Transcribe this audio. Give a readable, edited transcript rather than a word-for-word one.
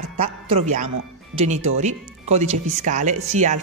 Troviamo genitori, codice fiscale sia al